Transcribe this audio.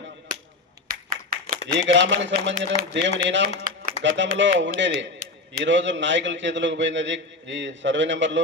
ఈ గ్రామానికి సంబంధించిన దేవుని ఇనాం గతంలో ఉండేది. ఈ రోజు నాయకుల చేతిలోకి పోయింది. ఈ సర్వే నెంబర్లు.